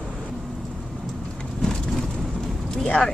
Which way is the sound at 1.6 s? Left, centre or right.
Centre.